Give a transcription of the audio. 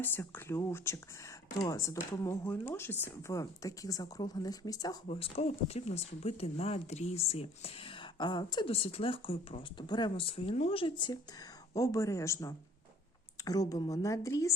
Клювчик, то за допомогою ножиць в таких заокруглених місцях обов'язково потрібно зробити надрізи. Це досить легко і просто. Беремо свої ножиці, обережно робимо надріз.